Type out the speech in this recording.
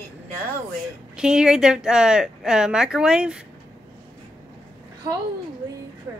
Know it. Can you read the microwave? Holy crap.